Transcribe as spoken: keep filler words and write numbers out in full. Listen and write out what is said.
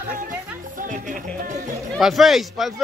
Para el Face, para el Face.